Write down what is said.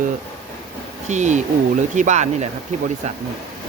ที่อู่หรือที่บ้านนี่แหละครับ ที่บริษัทนี่